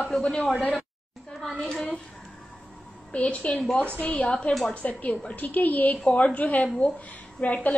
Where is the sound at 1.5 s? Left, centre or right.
Centre.